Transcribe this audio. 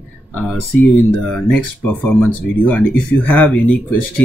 See you in the next performance video, and if you have any questions.